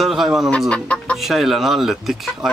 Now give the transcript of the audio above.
Hayvanımızın şeylerini hallettik.